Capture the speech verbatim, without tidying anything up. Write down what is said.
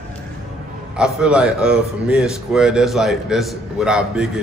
I feel like uh, for me and Square, that's like that's what our biggest.